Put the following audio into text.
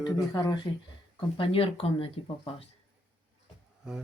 Тобі хороший компаньор в комнаті попався.